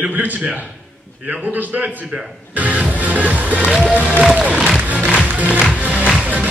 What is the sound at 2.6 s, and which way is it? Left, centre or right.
Music, right.